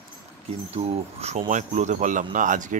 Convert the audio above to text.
কিন্তু সময় কুলোতে পারলাম না। আজকে।